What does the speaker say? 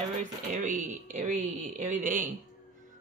Every day.